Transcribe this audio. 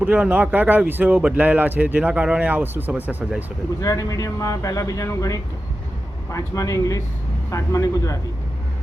નવા કયા કયા વિષયો બદલાયેલા છે જેના કારણે આ વસ્તુ સમસ્યા સર્જાઈ શકે? ગુજરાતી મીડિયમમાં પહેલાં બીજાનું ગણિત, પાંચમાની ઇંગ્લિશ, સાતમાની ગુજરાતી.